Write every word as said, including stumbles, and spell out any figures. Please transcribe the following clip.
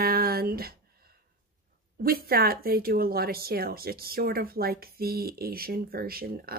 And with that, they do a lot of sales. It's sort of like the Asian version